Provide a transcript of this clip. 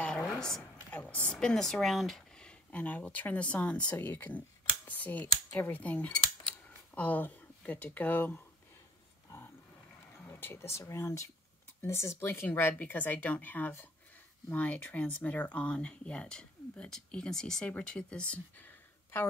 Batteries. I will spin this around and I will turn this on so you can see everything all good to go. I'll rotate this around. And this is blinking red because I don't have my transmitter on yet, but you can see Sabertooth is powered.